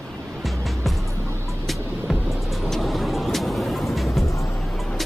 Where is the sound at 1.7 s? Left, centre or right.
Centre.